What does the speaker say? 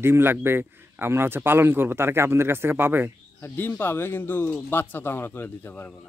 ডিম লাগবে, আমরা হচ্ছে পালন করবো, তারা কি আপনাদের কাছ থেকে পাবে? হ্যাঁ, ডিম পাবে, কিন্তু বাচ্চা তো আমরা করে দিতে পারবো না।